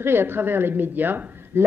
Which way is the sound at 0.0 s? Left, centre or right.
Right.